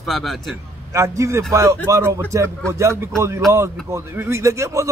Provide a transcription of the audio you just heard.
5 out of 10. I give the 5 over 10 because just because we lost, because the game was.